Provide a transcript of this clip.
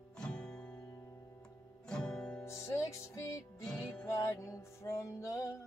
6 feet deep, hiding from the